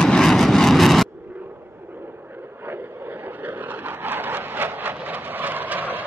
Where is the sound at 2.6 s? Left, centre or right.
Right.